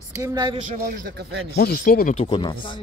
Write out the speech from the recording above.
S kim najviše voliš da kafenišeš? Možeš slobodno tu kod nas.